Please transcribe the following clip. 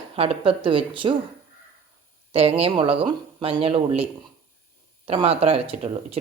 അടുപ്പത്ത് വെച്ചു. തേങ്ങയും മുളകും മഞ്ഞളും ഉള്ളി ഇത്ര മാത്രമേ അരച്ചിട്ടുള്ളൂ. ഇച്ചിരി.